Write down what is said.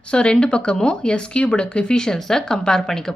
So ரெண்டு பக்கமும் S கியூபோட கொஃபிஷியன்ஸை compare பண்ணிக்க.